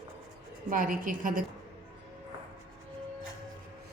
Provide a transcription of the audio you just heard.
बारीक एखादं.